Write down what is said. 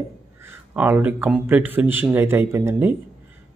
Already complete finishing అయితే అయిపోయిందండి.